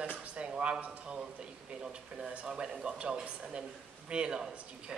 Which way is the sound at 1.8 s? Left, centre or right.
Right.